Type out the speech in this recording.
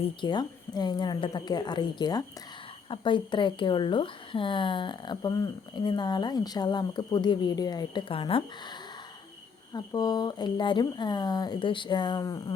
അറിയിക്കുക, എങ്ങനെ ഉണ്ടെന്നൊക്കെ അറിയിക്കുക. അപ്പോൾ ഇത്രയൊക്കെ ഉള്ളൂ. അപ്പം ഇനി നാളെ ഇൻഷാ അല്ലാഹ് നമുക്ക് പുതിയ വീഡിയോ ആയിട്ട് കാണാം. അപ്പോൾ എല്ലാവരും ഇത്.